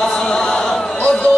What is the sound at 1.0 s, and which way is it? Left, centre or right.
Music, left.